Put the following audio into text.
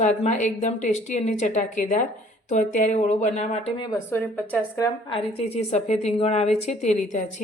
સ્વાદમાં એકદમ ટેસ્ટી અને ચટાકેદાર. તો અત્યારે ઓળો બનાવવા માટે મેં 250 ગ્રામ આ રીતે જે સફેદ રીંગણ આવે છે તે લીધા છે.